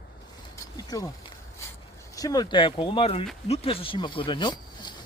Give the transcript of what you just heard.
이쪽은 심을 때 고구마를 눕혀서 심었거든요.